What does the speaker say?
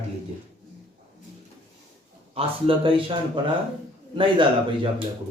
ते असलं काही शहाणपणा नाही झाला पाहिजे आपल्याकडून.